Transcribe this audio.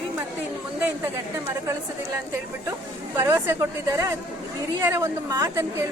ಮತ್ತೆ ಇನ್ನು ಮುಂದೆ ಇಂಥ ಘಟನೆ ಮರುಕಳಿಸೋದಿಲ್ಲ ಅಂತ ಹೇಳ್ಬಿಟ್ಟು ಭರವಸೆ ಕೊಟ್ಟಿದ್ದಾರೆ. ಹಿರಿಯರ ಒಂದು ಮಾತನ್ನು ಕೇಳಿ.